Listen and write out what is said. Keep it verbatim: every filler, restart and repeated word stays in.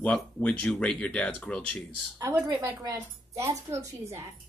What would you rate your dad's grilled cheese? I would rate my grad dad's grilled cheese at.